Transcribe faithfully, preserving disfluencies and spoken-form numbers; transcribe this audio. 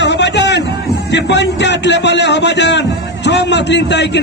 Hobajan, ki panchayat level hobajan, cho masling tai.